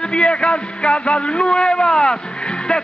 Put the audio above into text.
Viejas casas nuevas.